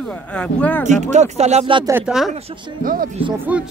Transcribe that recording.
Avoir TikTok, ça lave la tête, hein. Non, puis ils s'en foutent.